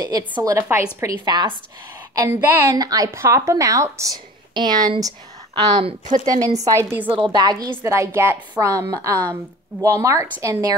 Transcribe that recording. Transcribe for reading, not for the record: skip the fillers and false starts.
It solidifies pretty fast. And then I pop them out and put them inside these little baggies that I get from Walmart, and